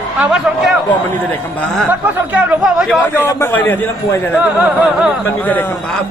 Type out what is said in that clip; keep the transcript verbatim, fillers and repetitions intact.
อ่าวัดสวนแก้ว บอกมันมีแต่เด็กกำพร้า วัดวัดสวนแก้วหลวงพ่อพยอม ที่นักมวยเนี่ยที่นักมวยเนี่ยที่มันมีแต่เด็กกำพร้า